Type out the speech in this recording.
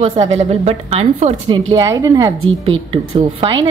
Was available, but unfortunately I didn't have GPay too. So finally